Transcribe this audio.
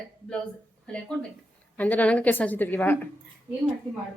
Blouse ಹೊಲಿಯಾಕ ಕೊಡ್ಬೇಕು. ಅಂದ್ರೆ ನನಗೆ ಕೆಲಸ ಹಚ್ಚಿದ್ರಿ ಭಾಳ. ಏನ್ ಮಾಡ್ತಿ ಮಾಡು.